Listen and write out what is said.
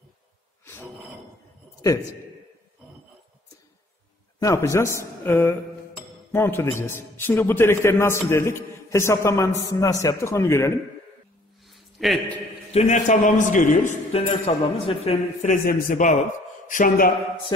Evet. Ne yapacağız? Monte edeceğiz. Şimdi bu delikleri nasıl deldik? Hesaplamasını nasıl yaptık onu görelim. Evet. Döner tablamızı görüyoruz. Döner tablamız ve frezemizi bağladık. Şu anda